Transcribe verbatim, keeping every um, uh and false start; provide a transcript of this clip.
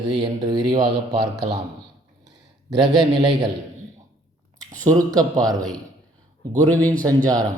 என்று விரிவாக பார்க்கலாம். கிரக நிலைகள் சுருக்க பார்வை. குருவின் சஞ்சாரம்.